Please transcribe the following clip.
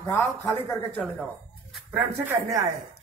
गांव खाली करके चले जाओ, प्रेम से कहने आए हैं।